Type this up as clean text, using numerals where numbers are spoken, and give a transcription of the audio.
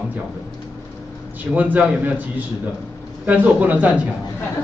角的。请问这样有没有即时的？但是我不能站起来哦。